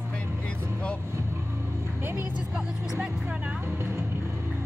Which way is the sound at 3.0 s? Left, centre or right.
Right.